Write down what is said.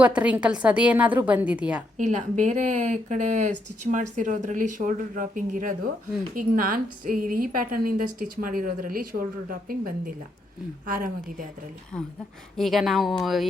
ಅಥವಾ ರಿಂಕಲ್ಸ್ ಅದೇನಾದರೂ ಬಂದಿದೆಯಾ? ಇಲ್ಲ, ಬೇರೆ ಕಡೆ ಸ್ಟಿಚ್ ಮಾಡಿಸಿರೋದ್ರಲ್ಲಿ ಶೋಲ್ಡರ್ ಡ್ರಾಪಿಂಗ್ ಇರೋದು. ಈಗ ನಾನು ಈ ಪ್ಯಾಟರ್ನಿಂದ ಸ್ಟಿಚ್ ಮಾಡಿರೋದ್ರಲ್ಲಿ ಶೋಲ್ಡರ್ ಡ್ರಾಪಿಂಗ್ ಬಂದಿಲ್ಲ, ಆರಾಮಾಗಿದೆ ಅದರಲ್ಲಿ. ಹೌದಾ? ಈಗ ನಾವು.